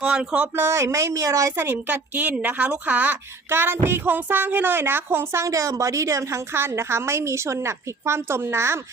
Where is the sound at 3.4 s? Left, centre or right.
Right.